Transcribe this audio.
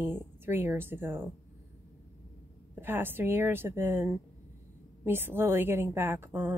3 years ago. The past 3 years have been me slowly getting back on.